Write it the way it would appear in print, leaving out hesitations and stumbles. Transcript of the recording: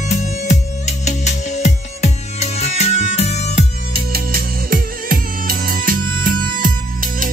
(no speech)